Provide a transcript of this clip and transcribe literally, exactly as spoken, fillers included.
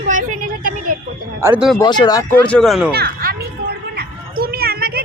বয়ফ্রেন্ডের সাথে আমি ডেট করতে পারবো। আরে তুমি বসো, রাগ করছো কেন? না, আমি করবো না। তুমি আমাকে।